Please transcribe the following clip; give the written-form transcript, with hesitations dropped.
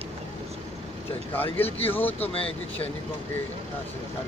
चाहे कारगिल की हो, तो मैं एक एक सैनिकों के दाह संस्कार।